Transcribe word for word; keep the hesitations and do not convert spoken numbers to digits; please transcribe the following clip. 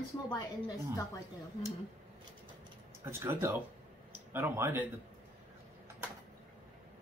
Small bite and it's stuck right there. Mm-hmm. It's good though. I don't mind it. The